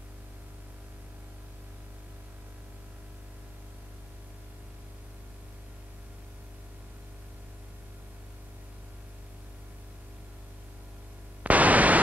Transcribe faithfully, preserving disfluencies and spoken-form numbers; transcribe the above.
(no speech)